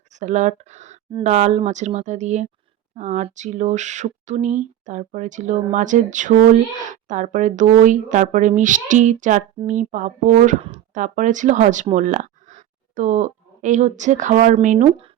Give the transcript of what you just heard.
Salad, ডাল মাছের মাথা দিয়ে, আর ছিল শুক্তুনি, তারপরে ছিল মাছের ঝোল, তারপরে দই, তারপরে মিষ্টি, চাটনি, পাঁপড়, তারপরে ছিল হজমোলা। তো এই হচ্ছে খাওয়ার মেনু।